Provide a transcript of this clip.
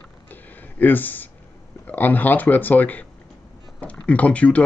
Ist an Hardware-Zeug ein Computer.